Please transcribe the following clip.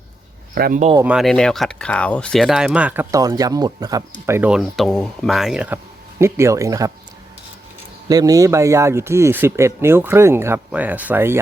แรมโบ้มาในแนวขัดขาวเสียดายมากครับตอนย้ำหมุดนะครับ ไปโดนตรงไม้นะครับ นิดเดียวเองนะครับ เล่มนี้ใบยาวอยู่ที่ 11 นิ้วครึ่งครับแหมไซส์